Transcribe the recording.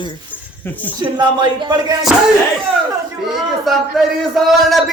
చిన్నమ్మ ఇప్పటికే. పీకి సంతరి సవర్ణ.